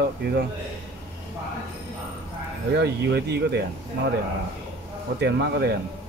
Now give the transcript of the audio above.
比如说，我要移回第一个点，那个点啊，我点那个点。